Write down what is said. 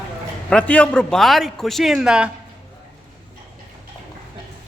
ಪ್ರತಿಯೊಬ್ಬರು ಭಾರಿ ಖುಷಿಯಿಂದ.